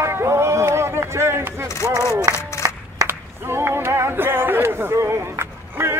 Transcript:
Gonna change this world soon and very soon.